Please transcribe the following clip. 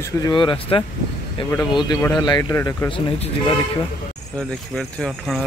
ଯିବାକୁ ରାସ୍ତା। ଏପଟେ ବହୁତ ହି ବଢ଼ିଆ ଲାଇଟ୍ର ଡେକୋରେସନ୍ ହେଇଛି, ଯିବା ଦେଖିବା। ତ ଦେଖିପାରୁଥିବେ ଅଠରନଳା।